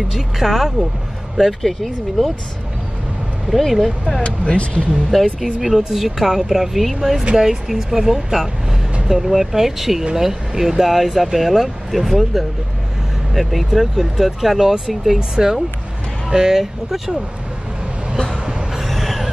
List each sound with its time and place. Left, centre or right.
0.1 s speech: centre
3.4 s speech: centre
4.2 s speech: left
4.9 s speech: centre
15.1 s speech: centre
18.4 s a sound: centre
18.9 s vehicle: centre